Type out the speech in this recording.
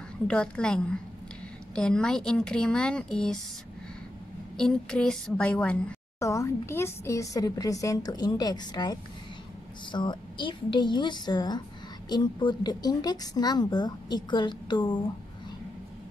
dot length. Then my increment is increase by 1. So this is represent to index, right? So if the user input the index number equal to